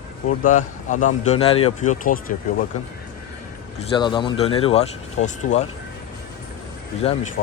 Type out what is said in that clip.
Burada adam döner yapıyor, tost yapıyor bakın. Güzel adamın döneri var, tostu var. Güzelmiş.